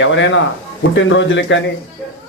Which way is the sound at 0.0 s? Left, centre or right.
Left.